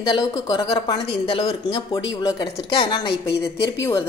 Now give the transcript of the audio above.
இந்த அளவுக்கு கொரகொரப்பானது இந்த அளவு இருக்குங்க. பொடி இவ்வளோ கிடச்சிருக்கு. அதனால் நான் இப்போ இதை திருப்பி ஒரு